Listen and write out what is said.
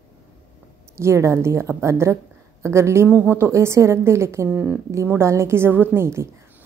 ये डाल दिया। अब अदरक, अगर लीमू हो तो ऐसे रख दे, लेकिन लीमू डालने की ज़रूरत नहीं थी।